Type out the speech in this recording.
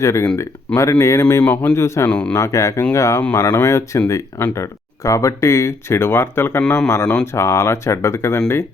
జరిగింది. మరి నేను మీ మొహం చూశాను, నాకు ఏకంగా మరణమే వచ్చింది అంటాడు. కాబట్టి చెడు వార్తల కన్నా మరణం చాలా చెడ్డది కదండి.